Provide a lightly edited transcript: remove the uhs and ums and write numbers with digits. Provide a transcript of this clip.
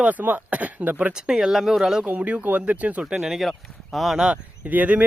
வசமாக இந்த பிரச்சனை எல்லாமே ஒரு அளவுக்கு முடிவுக்கு வந்துருச்சுன்னு சொல்லிட்டு நினைக்கிறோம். ஆனால் இது எதுவுமே.